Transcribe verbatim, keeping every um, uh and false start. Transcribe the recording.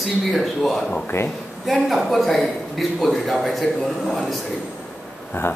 C V and so on. Okay. Then of course I disposed it off. I said, no, no, no, unnecessary. Uh-huh.